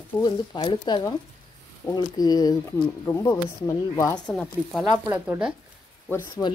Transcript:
பூ வந்து பழுத்தாதான் உங்களுக்கு ரொம்ப ஸ்மெல், வாசனை அப்படி பலாப்பழத்தோட ஒரு ஸ்மெல்.